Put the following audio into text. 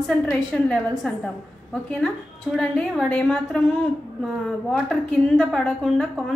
Concentration levels అంటాము. ఓకేనా? చూడండి, వాడు ఏమాత్రము వాటర్ కింద పడకుండా.